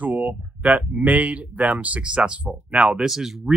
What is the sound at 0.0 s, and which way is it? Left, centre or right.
Speech, right.